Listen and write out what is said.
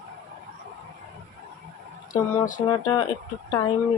তো মশলাটা একটু টাইম।